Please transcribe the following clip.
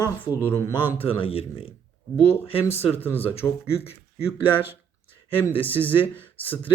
Mahvolurum mantığına girmeyin. Bu hem sırtınıza çok yük yükler hem de sizi stres.